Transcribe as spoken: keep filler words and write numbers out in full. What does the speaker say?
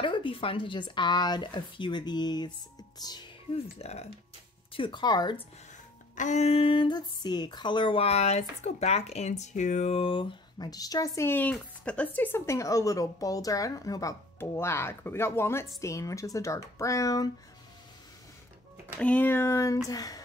It would be fun to just add a few of these to the to the cards. And let's see, color-wise, let's go back into my Distress inks, but let's do something a little bolder. I don't know about black, but we got Walnut Stain, which is a dark brown. And